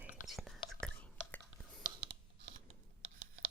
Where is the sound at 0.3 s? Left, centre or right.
Centre.